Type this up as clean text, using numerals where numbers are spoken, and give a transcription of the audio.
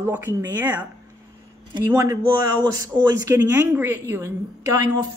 Locking me out. And you wondered why I was always getting angry at you and going off